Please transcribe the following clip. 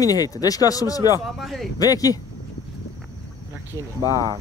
Mini Hater. Deixa que eu assumo esse B.O. Vem aqui. Pra quê, né? Bah.